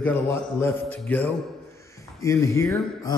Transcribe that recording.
Got a lot left to go in here.